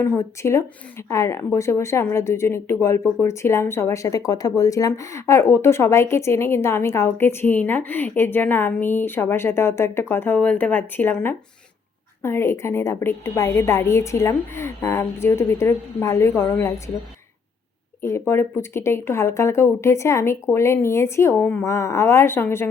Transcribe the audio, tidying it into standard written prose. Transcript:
হচ্ছিল। আর বসে বসে আমরা দুজন একটু গল্প করছিলাম, সবার সাথে কথা বলছিলাম। আর ও তো সবাইকে চেনে, কিন্তু আমি কাউকে চিনি না, এর জন্য আমি সবার সাথে অত একটা কথাও বলতে পারছিলাম না। আর এখানে তারপরে একটু বাইরে দাঁড়িয়েছিলাম, যেহেতু ভিতরে ভালোই গরম লাগছিলো। এরপরে পুচকিটা একটু হালকা হালকা উঠেছে, আমি কোলে নিয়েছি, ও মা আবার সঙ্গে সঙ্গে।